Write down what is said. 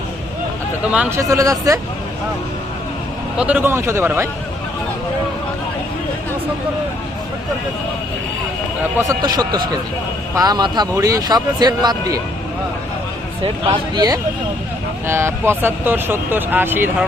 আচ্ছা, তো মাংসে চলে যাচ্ছে, কতটুকু মাংস হতে পারে ভাই? 75-70 কেজি। পা, মাথা, ভুঁড়ি সব সেট বাদ দিয়ে, 75, 70, 80 ধারণা।